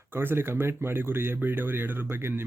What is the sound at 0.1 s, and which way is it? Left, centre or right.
Speech, right.